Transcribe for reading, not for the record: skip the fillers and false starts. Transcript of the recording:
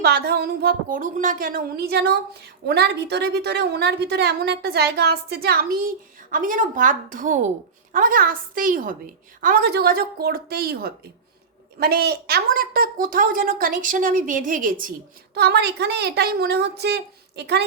বাধা অনুভব করুক না কেন, উনি যেন ওনার ভিতরে ভিতরে এমন একটা জায়গা আসছে যে আমি আমি যেন বাধ্য, আমাকে আসতেই হবে, আমাকে যোগাযোগ করতেই হবে, মানে এমন একটা কোথাও যেন কানেকশানে আমি বেঁধে গেছি। তো আমার এখানে এটাই মনে হচ্ছে, এখানে।